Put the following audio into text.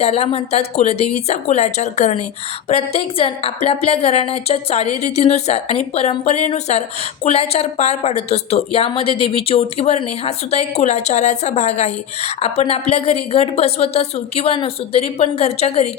त्याला म्हणतात कुलदेवीचा कुलाचार करणे. प्रत्येकजण आपल्या आपल्या घराण्याच्या चालीरीतीनुसार आणि परंपरेनुसार कुलाचार पार पाडत असतो. यामध्ये देवीची ओटी भरणे हा सुद्धा एक कुलाचाराचा भाग आहे. आपण आपल्या घरी घट बसवत असू किंवा नसू तरी पण घरच्या घरी.